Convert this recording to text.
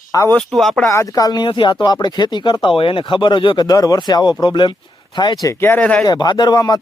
આ વસ્તુ આપણા આજકાલની નથી, આ તો આપણે ખેતી કરતા હોય એને ખબર જ હોય કે દર વર્ષે આવો પ્રોબ્લેમ થાય છે. ક્યારે થાય છે? ભાદરવામાં.